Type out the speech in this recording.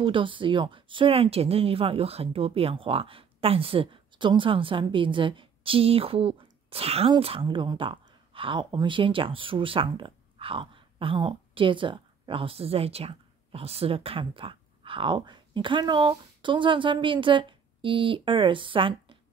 乎都适用。虽然减针的地方有很多变化，但是中上三病针几乎常常用到。好，我们先讲书上的，好，然后接着老师再讲老师的看法。好，你看哦，中上三病针1、2、3。